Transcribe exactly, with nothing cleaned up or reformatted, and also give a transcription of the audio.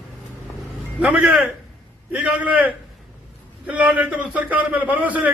ನಮಗೆ ಈಗಾಗಲೇ ಜಿಲ್ಲಾಡಳಿತ ಮತ್ತು ಸರ್ಕಾರ ಮೇಲೆ ಭರವಸೆ.